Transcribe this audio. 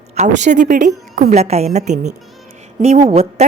ಔಷಧಿ ಬಿಡಿ, ಕುಂಬಳಕಾಯನ್ನು ತಿನ್ನಿ. ನೀವು ಒತ್ತಡ.